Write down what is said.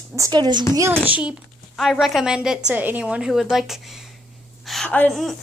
This gun is really cheap. I recommend it to anyone who would like.